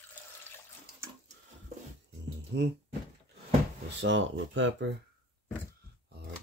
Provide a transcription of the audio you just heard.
A little salt, a little pepper. All right.